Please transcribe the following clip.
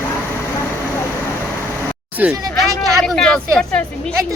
আগুন জ্বলছে।